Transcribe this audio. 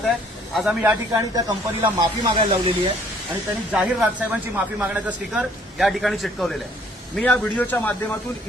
आहे. आज आम्ही या ठिकाणी त्या कंपनीला माफी मागायला लावलेली आहे आणि त्यांनी जाहीर राजसाहेबांची माफी मागण्याचा स्टिकर या ठिकाणी चिटकवलेला आहे. मी या व्हिडिओच्या माध्यमातून.